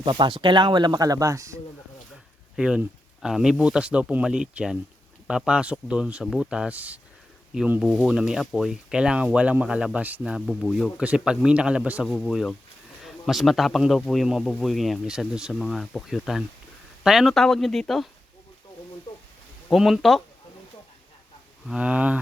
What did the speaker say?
Papasok. Kailangan wala makalabas. Ayun. May butas daw pong maliit yan. Papasok doon sa butas yung buho na may apoy. Kailangan walang makalabas na bubuyog. Kasi pag may nakalabas na bubuyog, mas matapang daw po yung mga bubuyog niya kaysa doon sa mga pukyutan. Tayo, ano tawag niyo dito? Kumuntok? Ah.